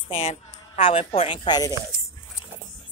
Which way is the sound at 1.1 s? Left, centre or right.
Left.